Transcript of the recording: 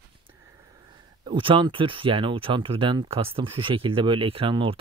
Uçan tür, yani uçan türden kastım şu şekilde böyle ekranın ortasında.